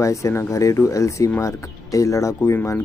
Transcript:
वायुसेना घरेलू LC mark A लड़ाकू विमान।